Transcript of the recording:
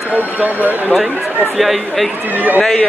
Ook dan een tent? Of jij rekent die niet af? Nee.